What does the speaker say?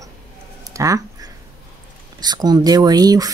Tá? Escondeu aí o